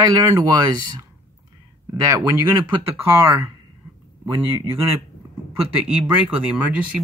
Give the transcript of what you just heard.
I learned was that when you're going to put the car, when you're going to put the e-brake or the emergency